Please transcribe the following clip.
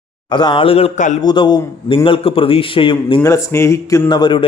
അത് ആളുകൾക്ക് അത്ഭുതവും നിങ്ങൾക്ക് പ്രതീക്ഷയും നിങ്ങളെ സ്നേഹിക്കുന്നവരുടെ.